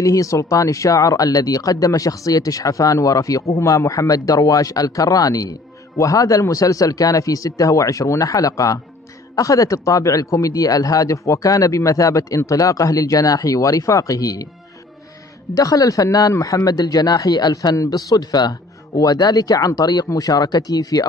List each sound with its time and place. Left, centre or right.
0.0 s speech: left
15.5 s speech: left